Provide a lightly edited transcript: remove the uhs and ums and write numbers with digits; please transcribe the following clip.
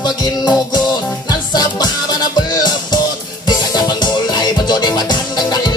Paginugot, nasa baba na belapot. Di kanya panggulay, bajo di padandang.